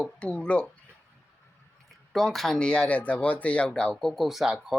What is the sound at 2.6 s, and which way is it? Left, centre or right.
Speech, centre.